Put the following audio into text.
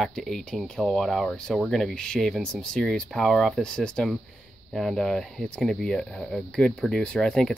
Back to 18 kilowatt hours. So we're going to be shaving some serious power off this system, and it's going to be a good producer. I think it's